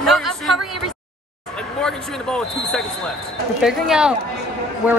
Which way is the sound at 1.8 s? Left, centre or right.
Centre.